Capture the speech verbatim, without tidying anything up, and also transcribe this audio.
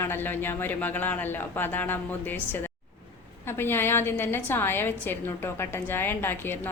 ആണല്ലോ, ഞാൻ മരുമകളാണല്ലോ. അപ്പോൾ അതാണ് അമ്മ ഉദ്ദേശിച്ചത്. അപ്പോൾ ഞാൻ ആദ്യം തന്നെ ചായ വെച്ചിരുന്നു കേട്ടോ, കട്ടൻ ചായ ഉണ്ടാക്കിയിരുന്നു.